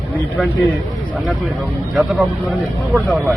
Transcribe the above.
ఇటువంటి సంఘటనలు గత ప్రభుత్వం ఎప్పుడు కూడా జరగలేదు.